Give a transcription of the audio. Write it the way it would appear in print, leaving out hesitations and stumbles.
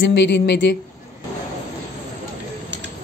Verilmedi.